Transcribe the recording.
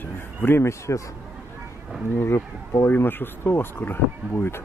Время сейчас уже 5:30 скоро будет.